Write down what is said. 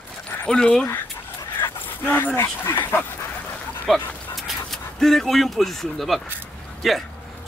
Oğlum. Ne haber aşkım? Bak. Bak. Direkt oyun pozisyonunda bak. Gel.